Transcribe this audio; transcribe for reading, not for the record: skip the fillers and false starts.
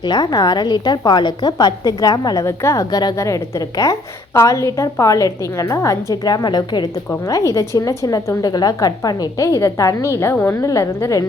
நான் 1/2 லிட்டர் பாலுக்கு 10 கிராம் அளவுக்கு அகர் அகர் எடுத்திருக்கேன். 1/4 லிட்டர் பால் எடுத்திங்கன்னா 5 கிராம் அளவுக்கு எடுத்துக்கோங்க. இதை சின்ன சின்ன துண்டுகளாக கட் பண்ணிவிட்டு இதை தண்ணியில் 1லேருந்து 2